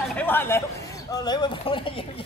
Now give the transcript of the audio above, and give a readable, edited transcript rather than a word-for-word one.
Liễu ơi, Liễu. Liễu.